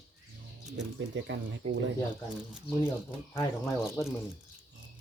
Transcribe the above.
เป็นเจกันให้ปูเลย เดียวกันมื้อนี้เอาท้ายดอกไม้ออกเบิดมื้อนี้